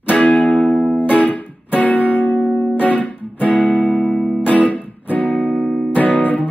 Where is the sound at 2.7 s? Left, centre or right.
Left.